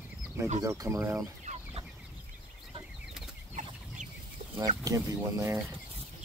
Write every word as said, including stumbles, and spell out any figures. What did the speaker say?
Maybe they'll come around. And that gimpy one there.